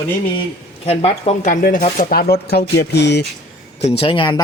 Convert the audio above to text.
ตัวนี้มีCAN bus ป้องกันด้วยนะครับ สตาร์ทรถเข้าเกียร์ P ถึงใช้งานได้